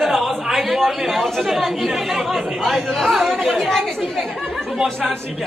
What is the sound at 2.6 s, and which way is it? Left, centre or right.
A man's voice, centre.